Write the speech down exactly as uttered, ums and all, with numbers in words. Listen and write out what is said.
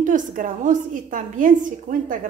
Gramos y también cincuenta.